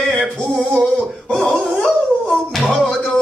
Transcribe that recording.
부모도.